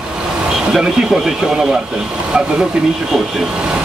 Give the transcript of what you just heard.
За не ті кошти, що воно варте, а за зовсім інші кошти.